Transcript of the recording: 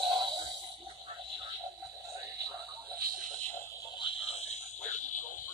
You need a fresh start so you can save for a house and get a decent lower car payment. Where do you go for